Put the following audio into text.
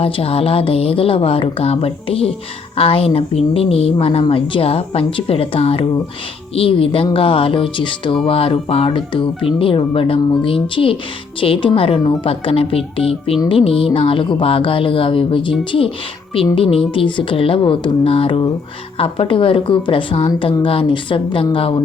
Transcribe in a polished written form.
చాలా దయగలవారు కాబట్టి ఆయన పిండిని మన మధ్య పంచిపెడతారు. ఈ విధంగా ఆలోచిస్తూ వారు పాడుతూ పిండి రుబ్బడం ముగించి చేతిమరను పక్కన పెట్టి పిండిని నాలుగు భాగాలుగా విభజించి పిండిని తీసుకెళ్ళబోతున్నారు. అప్పటి వరకు ప్రశాంతంగా నిశ్శబ్దంగా.